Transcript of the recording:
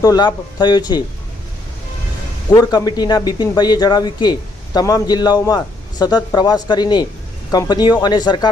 લાભ થયો છે. કોર કમિટીના બિપિનભાઈએ જણાવ્યું કે તમામ જિલ્લાઓમાં સતત પ્રવાસ કરીને કંપનીઓ અને સરકાર.